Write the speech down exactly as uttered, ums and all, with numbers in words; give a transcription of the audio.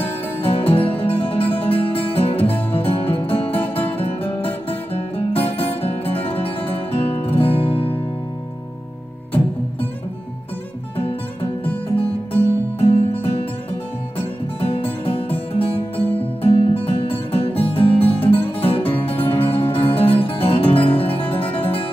(no speech)